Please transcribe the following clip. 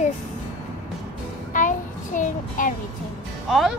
I think everything. All?